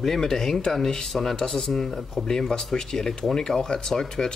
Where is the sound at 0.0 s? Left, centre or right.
Centre.